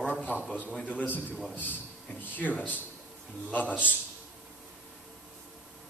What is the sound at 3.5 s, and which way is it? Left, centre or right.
Speech, left.